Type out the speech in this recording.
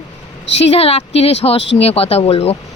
সিধা রাত্রিরে সবার সঙ্গে কথা বলবো।